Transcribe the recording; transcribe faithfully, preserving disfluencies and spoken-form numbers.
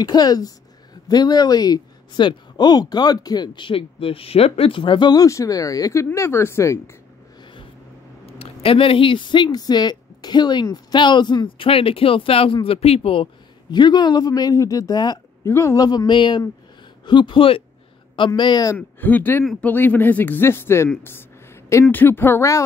Because they literally said, oh, God can't sink this ship. It's revolutionary. It could never sink. And then he sinks it, killing thousands, trying to kill thousands of people. You're gonna love a man who did that? You're gonna love a man who put a man who didn't believe in his existence into paralysis?